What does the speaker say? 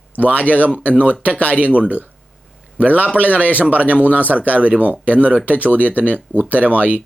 വാചകം എന്ന ഒറ്റ കാര്യം കൊണ്ട് വെള്ളാപ്പള്ളി നടേശൻ പറഞ്ഞ മൂന്നാം സർക്കാർ വരുമോ എന്നൊരൊറ്റ ചോദ്യത്തിന് ഉത്തരമായി.